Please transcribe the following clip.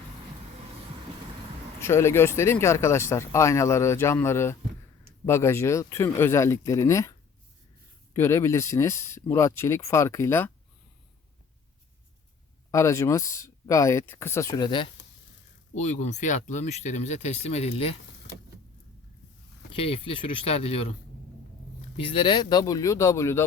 Şöyle göstereyim ki arkadaşlar, aynaları, camları, bagajı, tüm özelliklerini görebilirsiniz. Murat Çelik farkıyla aracımız gayet kısa sürede uygun fiyatlı müşterimize teslim edildi. Keyifli sürüşler diliyorum. Bizlere www.